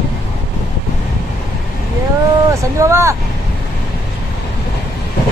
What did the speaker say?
यो Sanju बाबा.